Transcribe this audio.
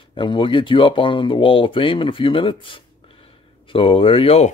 And we'll get you up on the Wall of Fame in a few minutes. So there you go.